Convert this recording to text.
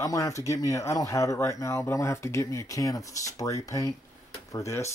I'm gonna have to get me I don't have it right now, but I'm gonna have to get me a can of spray paint for this.